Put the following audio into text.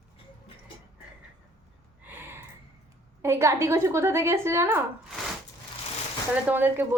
এই গাটি কচু কোথা থেকে এসেছে জানো? তাহলে তোমাদেরকে।